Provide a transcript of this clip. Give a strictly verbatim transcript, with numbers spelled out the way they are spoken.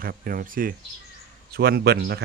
ครับพี่น้อง FC ส่วนเบิ้ลนะครั